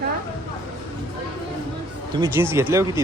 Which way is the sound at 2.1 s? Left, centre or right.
Centre.